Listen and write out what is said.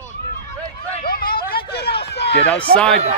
Get outside.